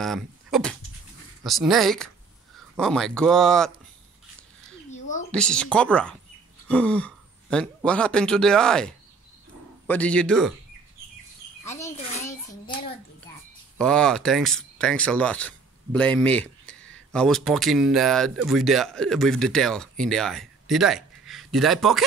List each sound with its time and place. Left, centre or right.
0.0 s speech: centre
5.3 s speech: centre
11.6 s speech: centre
12.3 s a sound: centre
13.7 s speech: centre